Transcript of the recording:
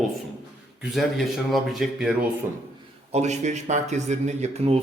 Olsun. Güzel yaşanılabilecek bir yer olsun. Alışveriş merkezlerine yakın olsun.